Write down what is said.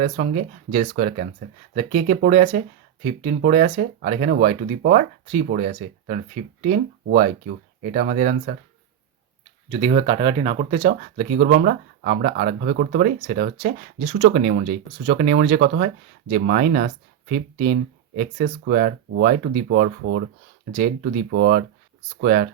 সঙ্গে Z square cancel. তাহলে কে কে পড়ে আছে? 15 পড়ে আছে, আর এখানে y to the power 3 পড়ে আছে। তাহলে 15 ওয়াই কিউব, এটা আমাদের অ্যান্সার। যদি এভাবে কাটাকাটি না করতে চাও, তাহলে কী করবো আমরা? আমরা আরেকভাবে করতে পারি, সেটা হচ্ছে যে সূচকের নিয়ম অনুযায়ী। সূচকের নিয়ম অনুযায়ী কত হয়? যে minus 15 x square y to the power 4 z to the power square।